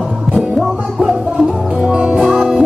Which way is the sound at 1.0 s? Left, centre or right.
Centre.